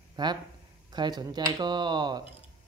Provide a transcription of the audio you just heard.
ครับ ใครสนใจก็